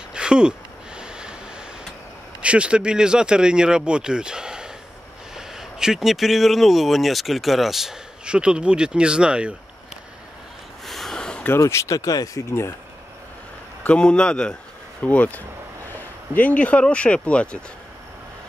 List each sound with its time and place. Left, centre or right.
0.1 s a sound: centre
2.4 s speech: centre
10.9 s a sound: centre
11.5 s speech: left
13.8 s speech: centre
15.0 s speech: left